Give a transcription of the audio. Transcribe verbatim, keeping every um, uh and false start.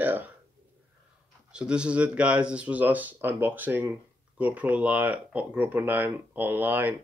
Yeah. So this is it, guys. This was us unboxing GoPro Live, GoPro nine online.